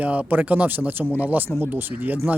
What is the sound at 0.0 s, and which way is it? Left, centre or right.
Speech, right.